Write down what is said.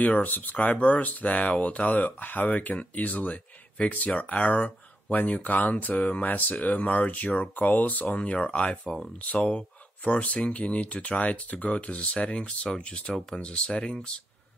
Dear subscribers, today I will tell you how you can easily fix your error when you can't merge your calls on your iPhone. So first thing you need to try to go to the settings, so just open the settings.